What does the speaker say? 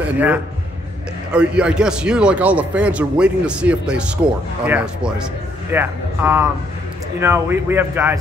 And I guess you, like all the fans, are waiting to see if they score on those plays. Yeah. You know, we have guys.